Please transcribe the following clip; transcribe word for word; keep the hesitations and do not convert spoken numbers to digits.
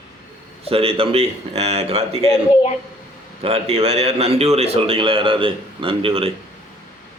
சரி தம்பி, அஹ், கார்த்திகேயன், கார்த்திகை, வேறு யார் நன்றி உரை சொல்கிறீங்களா? யாராவது நன்றி உரை?